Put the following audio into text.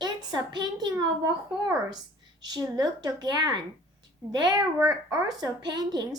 It's a painting of a horse. She looked again. There were also paintings.